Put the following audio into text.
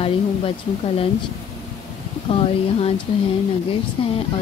रही हूँ बच्चों का लंच। और यहाँ जो है नगेट्स हैं और।